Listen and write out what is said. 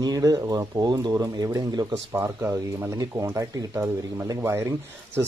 പിന്നീട് പോകും തോറും എവിടെയെങ്കിലുമൊക്കെ സ്പാർക്ക് ആകുകയും അല്ലെങ്കിൽ കോൺടാക്ട് കിട്ടാതെ വരികയും അല്ലെങ്കിൽ വയറിംഗ്.